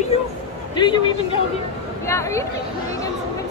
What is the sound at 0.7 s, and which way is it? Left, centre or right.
Speech, centre.